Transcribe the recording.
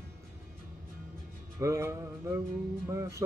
But I know my